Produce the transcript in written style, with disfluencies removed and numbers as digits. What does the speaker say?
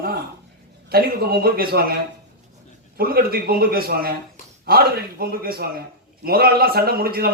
தண்ணி தூக்கம் போகும்போது பேசுவாங்க, புல்லு கட்டு தூக்கி போகும்போது பேசுவாங்க, ஆடு வெட்டிட்டு போகும்போது பேசுவாங்க. முதல் நாள்லாம் சண்டை முடிஞ்சுதான்.